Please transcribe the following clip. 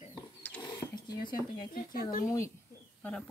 Es que yo siento que aquí quedó muy para.